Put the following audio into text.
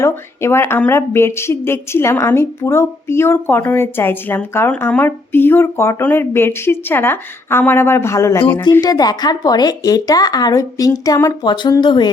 এবার আমরা বেডশিট দেখছিলাম, আমি পুরো পিওর কটনের চাইছিলাম, কারণ আমার পিওর কটনের বেডশিট ছাড়া আমার আবার ভালো লাগে না। দু তিনটে দেখার পরে এটা আর ওই পিঙ্কটা আমার পছন্দ হয়ে।